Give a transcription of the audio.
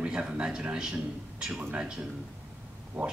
We have imagination to imagine what